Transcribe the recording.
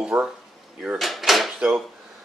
Over your camp stove.